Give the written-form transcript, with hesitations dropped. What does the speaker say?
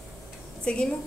Seguimos.